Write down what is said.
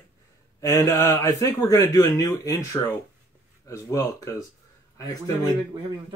And I think we're going to do a new intro as well, because I accidentally... We haven't even